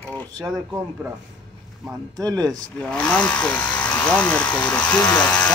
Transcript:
O sea de compra. Manteles, diamantes, runner, cobrecillas.